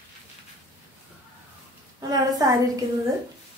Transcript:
അങ്ങനെയാണ് സാരി ഇരിക്കുന്നത്.